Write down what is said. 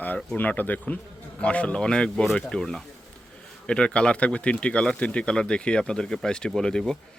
আর ওড়নাটা দেখুন মাশাআল্লাহ, অনেক বড় একটি ওড়না। এটার কালার থাকবে তিনটি কালার, তিনটি কালার দেখিয়ে আপনাদেরকে প্রাইসটি বলে দিব।